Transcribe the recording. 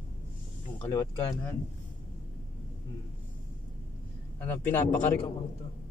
Yung kaliwat kanan. Ano, pinapakarik ako nito.